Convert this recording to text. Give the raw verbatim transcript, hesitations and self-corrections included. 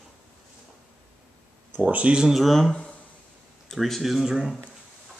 Four Seasons room, Three Seasons room.